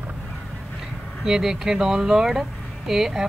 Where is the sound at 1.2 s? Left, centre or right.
Centre.